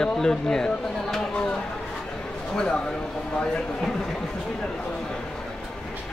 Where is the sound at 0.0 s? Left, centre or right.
Centre.